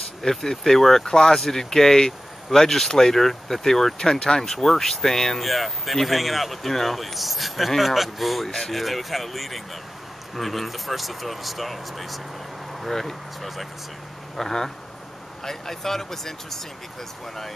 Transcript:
If they were a closeted gay legislator, that they were 10 times worse than Yeah, they were hanging out with the bullies. Hanging out with the bullies, and they were kind of leading them. They were the first to throw the stones, basically. Right. As far as I can see. Uh-huh. I thought it was interesting because when I